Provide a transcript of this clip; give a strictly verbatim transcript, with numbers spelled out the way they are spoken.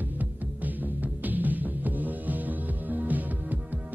(no speech)